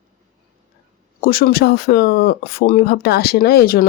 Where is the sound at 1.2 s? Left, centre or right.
Left.